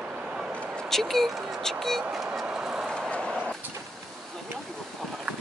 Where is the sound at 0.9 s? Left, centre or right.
Centre.